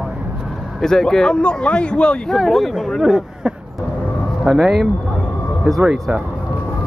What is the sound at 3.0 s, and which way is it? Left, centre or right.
Speech, centre.